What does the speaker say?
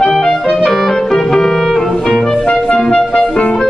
(no speech)